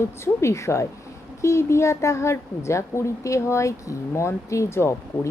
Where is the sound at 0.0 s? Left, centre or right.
Left.